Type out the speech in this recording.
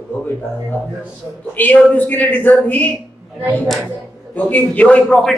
लो बेटा। तो ए और बी उसके लिए डिजर्व ही नहीं, क्योंकि ये ही प्रॉफिट।